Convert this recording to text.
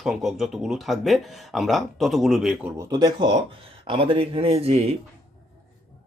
সংখ্যক যতগুলো থাকবে আমরা ততগুলো বের করব। তো দেখো, আমাদের এখানে যে